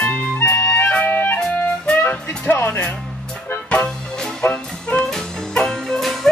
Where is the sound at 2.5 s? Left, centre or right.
Left.